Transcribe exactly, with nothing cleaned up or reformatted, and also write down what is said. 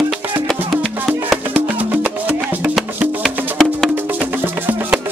(no speech)